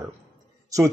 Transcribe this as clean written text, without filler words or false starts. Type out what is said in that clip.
So